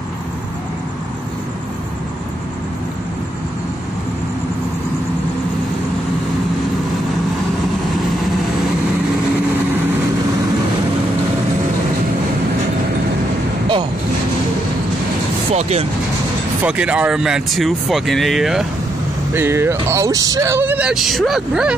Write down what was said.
Oh, fucking Iron Man 2, fucking yeah. Yeah. Oh shit, look at that truck, bruh.